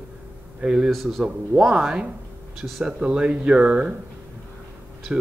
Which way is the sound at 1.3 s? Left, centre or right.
Centre.